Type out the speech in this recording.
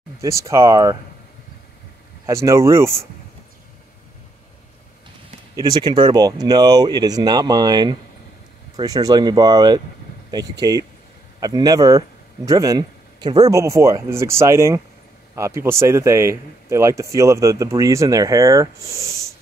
This car has no roof. It is a convertible. No, it is not mine. Parishioner's letting me borrow it. Thank you, Kate. I've never driven convertible before. This is exciting. People say that they like the feel of the breeze in their hair.